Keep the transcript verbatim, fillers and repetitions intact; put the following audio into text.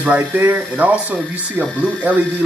Right there. And also, if you see a blue L E D